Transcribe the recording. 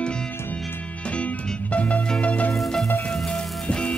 (no speech)